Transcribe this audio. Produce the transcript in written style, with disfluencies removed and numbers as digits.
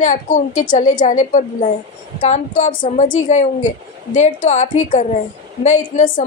आपको उनके चले जाने पर बुलाया। काम तो आप समझ ही गए होंगे। देर तो आप ही कर रहे हैं। मैं इतना।